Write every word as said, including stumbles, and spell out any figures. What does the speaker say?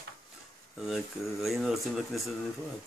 אז היינו רצים לכנסת בנפרד.